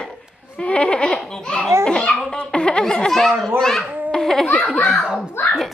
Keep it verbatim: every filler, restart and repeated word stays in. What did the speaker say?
This is hard work. I'm, I'm